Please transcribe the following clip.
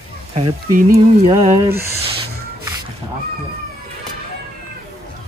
Happy new year. अच्छा, आपका।